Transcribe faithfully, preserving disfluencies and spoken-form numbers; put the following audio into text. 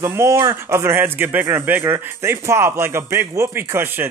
The more of their heads get bigger and bigger, they pop like a big whoopee cushion.